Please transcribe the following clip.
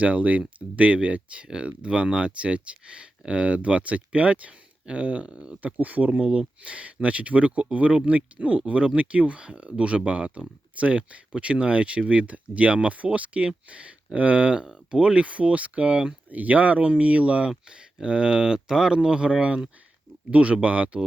Взяли 9, 12, 25 таку формулу. Значить, ну, виробників дуже багато. Це починаючи від Діамофоски, Поліфоска, Яроміла, Тарногран. Дуже багато.